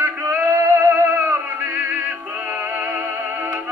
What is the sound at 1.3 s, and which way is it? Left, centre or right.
Music, right.